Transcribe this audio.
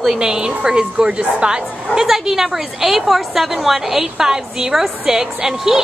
Named for his gorgeous spots. His ID number is A4718506, and he